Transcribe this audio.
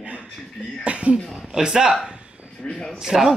Oh, stop. Stop.